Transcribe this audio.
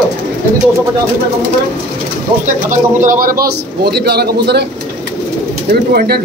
ये भी 250 रुपये कबूतर है दोस्तों। खत्म कबूतर हमारे पास, बहुत ही प्यारा कबूतर है, ये भी 200।